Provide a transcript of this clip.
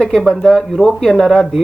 ಬಂದ ಯುರೋಪಿಯನ್ನರ.